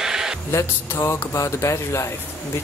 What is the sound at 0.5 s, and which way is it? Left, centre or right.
Speech, left.